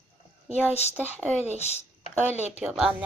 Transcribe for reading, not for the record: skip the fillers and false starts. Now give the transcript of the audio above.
Ya işte öyle iş. Öyle yapıyor annem.